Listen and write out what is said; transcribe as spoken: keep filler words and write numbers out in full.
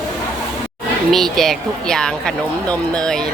มีแจกทุกอย่างขนมนมเนย